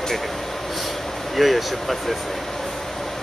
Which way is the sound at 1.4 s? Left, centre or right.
Centre.